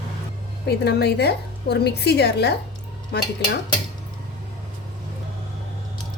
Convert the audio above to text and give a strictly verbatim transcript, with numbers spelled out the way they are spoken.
இப்போ இது நம்ம இதை ஒரு மிக்சி ஜாரில் மாற்றிக்கலாம்.